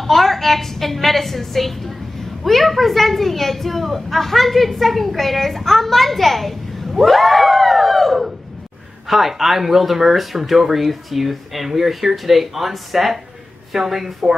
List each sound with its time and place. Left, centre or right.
0.0 s speech: centre
6.9 s a sound: centre
9.0 s speech: centre